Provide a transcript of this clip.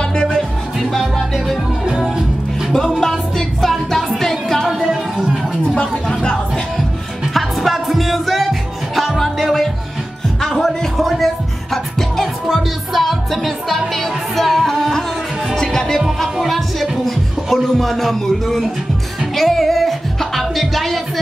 Bombastic, fantastic, all them. Hot Spots music, around the way. A holy honest, hot ex producer to Mr. Pizza. She got the Coca-Cola shape, ono mwana mulungi. Eh, Africa yes.